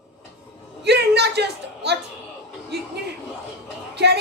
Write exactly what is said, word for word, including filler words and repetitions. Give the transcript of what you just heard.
You did not just what? You, you Kenny?